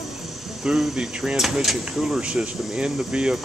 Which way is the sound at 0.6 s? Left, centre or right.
Centre.